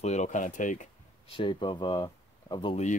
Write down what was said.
It'll kind of take shape of the leaves.